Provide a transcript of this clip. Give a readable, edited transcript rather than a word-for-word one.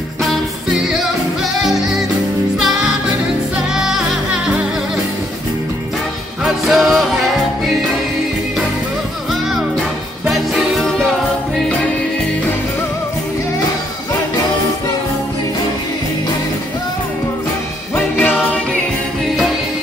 I see your face smiling inside. I'm so happy that you love me. Oh, yeah. Life goes lovely when you're near me.